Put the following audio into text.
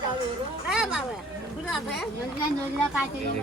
ये।